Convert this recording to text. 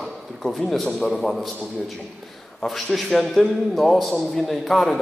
Tylko winy są darowane w spowiedzi. A w Chrzcie Świętym no, są winy i kary.